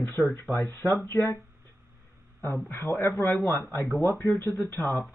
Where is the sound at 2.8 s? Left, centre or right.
Left.